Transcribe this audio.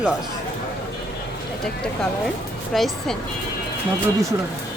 Loss. এটা একটা colour, price same. মাত্র 200 টাকা।